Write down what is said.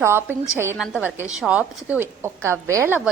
Shopping చేయనంత వరకే. షాప్స్కి ఒకవేళ.